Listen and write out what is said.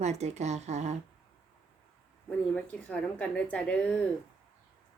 บ้านใจกาครับ มื้อนี้มากินข้าวนำกันเด้อจ้าเด้อ